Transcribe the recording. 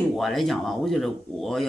我来讲吧，我觉得我要。